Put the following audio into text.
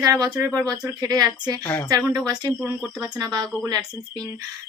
যারা বছরের পর বছর খেটে যাচ্ছে, 4 ঘন্টা ওয়াচ টাইম পূরণ করতে পারছে না বা Google AdSense pin.